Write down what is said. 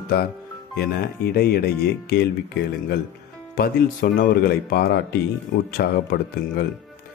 என இடையிடையே கேள்வி கேளுங்கள். பதில் சொன்னவர்களை பாராட்டி உற்சாகப்படுத்துங்கள்.